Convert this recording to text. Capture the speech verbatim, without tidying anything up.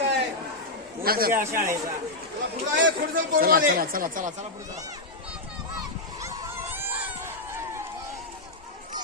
चला चला चला चला चला पुढे चला.